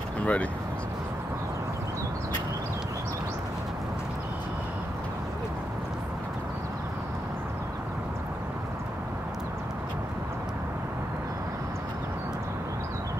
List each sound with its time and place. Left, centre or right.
0.2 s speech: centre